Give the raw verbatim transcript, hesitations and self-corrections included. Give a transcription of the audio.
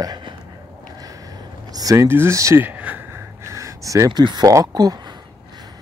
Sem desistir. Sempre foco.